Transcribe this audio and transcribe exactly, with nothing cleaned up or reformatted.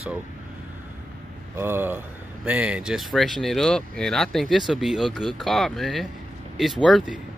So, uh, man, just freshen it up, and I think this will be a good car, man. It's worth it.